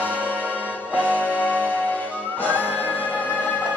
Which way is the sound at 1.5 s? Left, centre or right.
Left.